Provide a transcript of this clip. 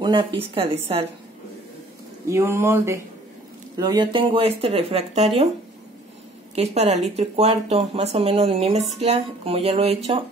Una pizca de sal y un molde. Luego yo tengo este refractario que es para litro y cuarto, más o menos de mi mezcla, como ya lo he hecho.